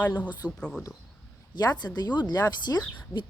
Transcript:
Супроводу. Я це даю для всіх від.